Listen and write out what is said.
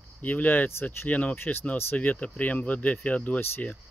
Является членом Общественного совета при МВД Феодосии.